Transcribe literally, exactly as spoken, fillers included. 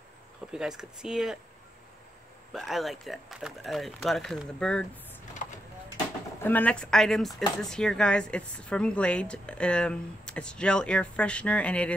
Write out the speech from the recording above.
Hope you guys could see it. But I liked it. I got it because of the birds. Then my next items is this here, guys. It's from Glade. Um, it's gel air freshener, and it is.